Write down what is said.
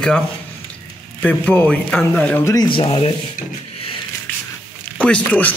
Per poi andare a utilizzare questo.